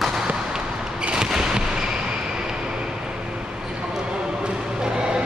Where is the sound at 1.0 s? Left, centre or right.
Right.